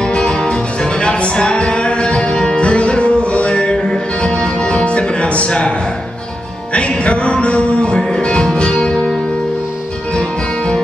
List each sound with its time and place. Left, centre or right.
0.0 s music: left
6.7 s music: left